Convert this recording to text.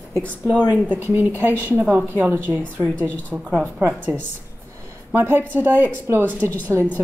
Exploring the communication of archaeology through digital craft practice. My paper today explores digital